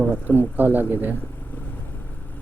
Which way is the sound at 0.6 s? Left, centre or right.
Right.